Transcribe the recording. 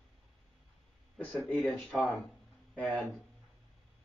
This is an 8-inch tom, and